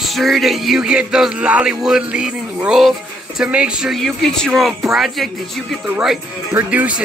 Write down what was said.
Sure that you get those Lollywood leading roles, to make sure you get your own project, that you get the right producer.